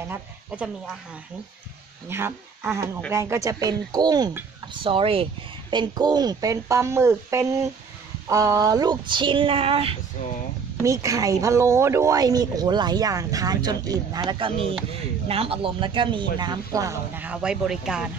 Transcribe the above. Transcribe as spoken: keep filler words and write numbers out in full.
นะครับก็จะมีอาหาร นะครับ อาหารของแกนก็จะเป็นกุ้ง sorry เป็นกุ้ง เป็นปลาหมึก เป็น เอ่อลูกชิ้นนะคะ มีไข่พะโล้ด้วย มีโอ้โหหลายอย่างทานจนอิ่มนะ แล้วก็มีน้ำอัดลมแล้วก็มีน้ำเปล่านะคะ ไว้บริการ